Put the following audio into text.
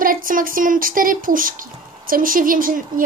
Brać co maksimum 4 puszki, co mi się wiem, że nie.